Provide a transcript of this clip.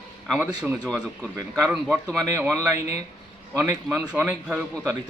আমাদের সঙ্গে যোগাযোগ করবেন, কারণ বর্তমানে অনলাইনে অনেক মানুষ অনেকভাবে প্রতারিত।